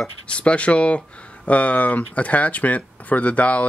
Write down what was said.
Special attachment for the